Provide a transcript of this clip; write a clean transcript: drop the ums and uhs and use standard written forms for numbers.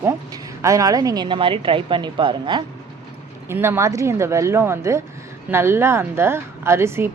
அதனால் நீங்கள் இந்த மாதிரி ட்ரை பண்ணி பாருங்கள். இந்த மாதிரி இந்த வெல்லம் வந்து நல்லா அந்த அரிசி.